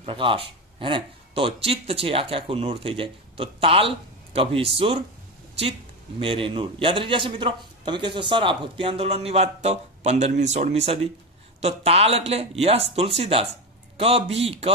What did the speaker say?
પ્રકાશ, હે ને? તો ચિત્ત છે આખે આખું નૂર થઈ જાય. તો તાલ કભી સુર ચિત્ત મેરે નૂર. યાદ રહી જશે મિત્રો. તમે કહેશો, સર, આ ભક્તિ આંદોલનની વાત તો 15મી 16મી સદી, તો તાલ એટલે યસ, તુલસીદાસ. કભી.